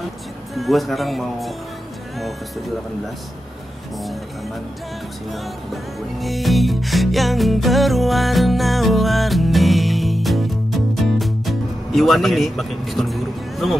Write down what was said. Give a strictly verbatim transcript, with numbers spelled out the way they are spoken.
Gue sekarang mau mau ke Studio delapan belas, mau rekaman untuk single terbaru gue. Yang berwarna-warni. Iwan ini pakai diskon guru. Lu.